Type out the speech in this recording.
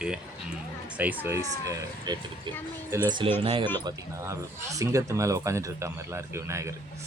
Size wise rate இருக்குது. இதில் சில விநாயகரில் பார்த்தீங்கன்னா சிங்கத்து மேலே உட்காந்துட்டு இருக்க மாதிரிலாம் இருக்குது விநாயகர்.